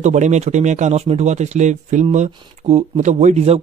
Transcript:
तो बड़े मियाँ छोटे मियाँ का अनाउंसमेंट हुआ था, इसलिए फिल्म को मतलब वही डिजर्व।